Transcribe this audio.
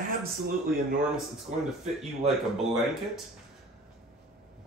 Absolutely enormous. It's going to fit you like a blanket.